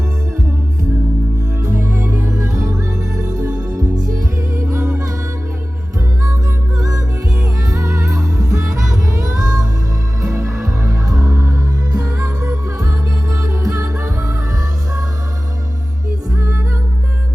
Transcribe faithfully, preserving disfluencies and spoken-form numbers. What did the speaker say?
수 없어. 내게 너 하나로 물든 시간만이 흘러갈 뿐이야. 사랑해요. 따뜻하게 나를 안아줘. 이 사랑.